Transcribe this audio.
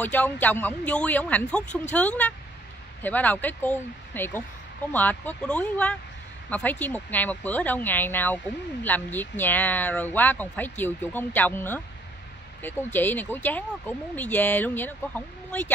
Cho ông chồng ổng vui, ổng hạnh phúc sung sướng đó. Thì bắt đầu cái cô này cô mệt quá, cô đuối quá, mà phải chi một ngày một bữa đâu, ngày nào cũng làm việc nhà rồi qua còn phải chiều chuộng ông chồng nữa. Cái cô chị này cô chán quá, cô muốn đi về luôn vậy đó, cô không muốn lấy chồng.